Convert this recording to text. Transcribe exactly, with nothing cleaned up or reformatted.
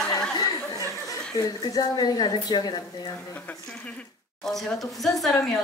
네. 그, 그 장면이 가장 기억에 남네요. 네. 어, 제가 또 부산 사람이어서.